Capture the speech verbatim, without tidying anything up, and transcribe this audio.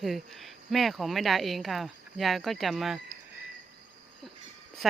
คือแม่ของแม่ดาเองค่ะ ยายก็จะมา